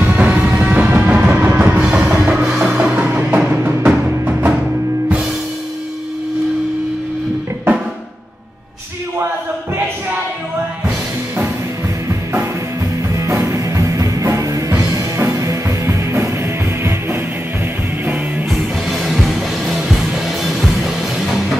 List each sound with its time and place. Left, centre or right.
0.0 s music: right
1.8 s music: centre
12.1 s music: right
13.1 s music: right
18.5 s music: centre